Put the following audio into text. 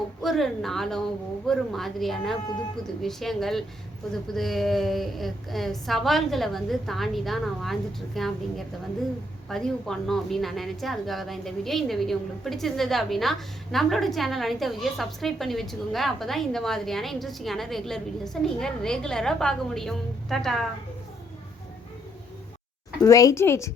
ஒவ்வொரு நாளும் ஒவ்வொரு மாதிரியான புது புது விஷயங்கள், புது புது சவால்களை வந்து தாண்டி தான் நான் வாழ்ந்துட்டுருக்கேன் அப்படிங்கிறத வந்து பதிவு பண்ணணும் அப்படின்னு நான் நினச்சேன். அதுக்காக தான் இந்த வீடியோ. இந்த வீடியோ உங்களுக்கு பிடிச்சிருந்தது அப்படின்னா நம்மளோட சேனல் அனிதா விஜய் சப்ஸ்கிரைப் பண்ணி வச்சுக்கோங்க. அப்போ தான் இந்த மாதிரியான இன்ட்ரெஸ்டிங்கான ரெகுலர் வீடியோஸை நீங்கள் ரெகுலராக பார்க்க முடியும். டாட்டா. Wait wait.